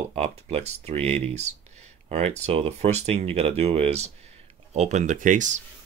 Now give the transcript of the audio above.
Optiplex 380s. Alright, so the first thing you gotta do is open the case.